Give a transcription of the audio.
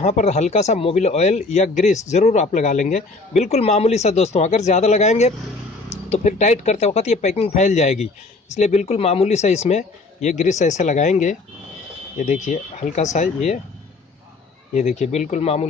पर हल्का सा मोबिल ऑयल या ग्रीस ज़रूर आप लगा लेंगे, बिल्कुल मामूली सा दोस्तों। अगर ज़्यादा लगाएंगे तो फिर टाइट करते वक्त ये पैकिंग फैल जाएगी, इसलिए बिल्कुल मामूली सा इसमें ये ग्रीस ऐसे लगाएंगे। ये देखिए हल्का सा ये देखिए बिल्कुल मामूली।